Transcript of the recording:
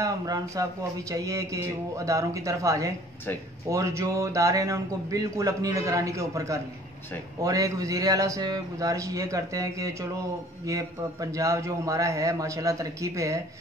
इमरान साहब को अभी चाहिए कि वो अदारों की तरफ आ जाए और जो अदारे हैं ना, उनको बिल्कुल अपनी निगरानी के ऊपर कर लें। और एक वज़ीर आला से गुजारिश ये करते हैं कि चलो, ये पंजाब जो हमारा है, माशाल्लाह तरक्की पे है।